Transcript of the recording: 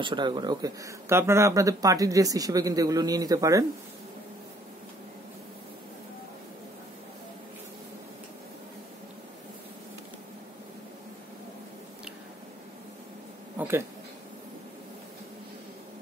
900 টাকা করে। ওকে, তো আপনারা আপনাদের পার্টি ড্রেস হিসেবে কিন্তু এগুলো নিয়ে নিতে পারেন। ওকে।